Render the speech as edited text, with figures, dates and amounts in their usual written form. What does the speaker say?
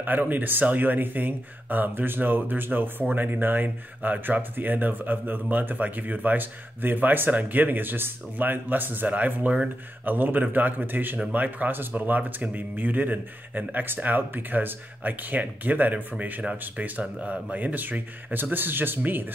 I don't need to sell you anything. There's no $4.99 dropped at the end of the month if I give you advice. The advice that I'm giving is just lessons that I've learned, a little bit of documentation in my process, but a lot of it's going to be muted and X'd out because I can't give that information out just based on my industry. And so this is just me.